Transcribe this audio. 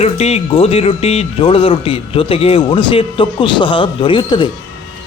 ರೊಟ್ಟಿ, ಗೋಧಿ ರೊಟ್ಟಿ, ಜೋಳದ ರೊಟ್ಟಿ ಜೊತೆಗೆ ಹುಣಸೆ ತೊಕ್ಕು ಸಹ ದೊರೆಯುತ್ತದೆ.